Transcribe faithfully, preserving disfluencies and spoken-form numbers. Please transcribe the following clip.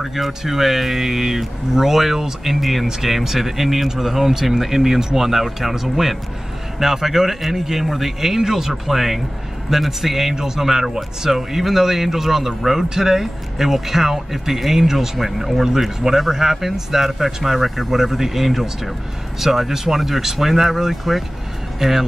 To go to a Royals Indians game, say the Indians were the home team and the Indians won, that would count as a win. Now, if I go to any game where the Angels are playing, then it's the Angels no matter what. So even though the Angels are on the road today, it will count if the Angels win or lose. Whatever happens, that affects my record, whatever the Angels do. So I just wanted to explain that really quick. And